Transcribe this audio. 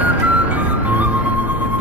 (no speech)